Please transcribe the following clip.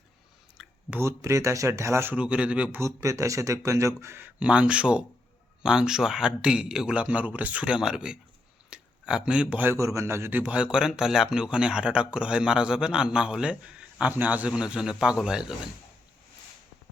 ভূত প্রেত এসে ঢেলা শুরু করে দেবে। ভূত প্রেত এসে দেখবেন যে মাংস মাংস হাড্ডি এগুলো আপনার উপরে ছুঁড়ে মারবে। আপনি ভয় করবেন না। যদি ভয় করেন তাহলে আপনি ওখানে হার্ট অ্যাটাক করে হয় মারা যাবেন, আর না হলে আপনি আজীবনের জন্য পাগল হয়ে যাবেন।